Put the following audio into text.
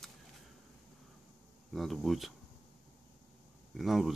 Надо будет... Не надо будет.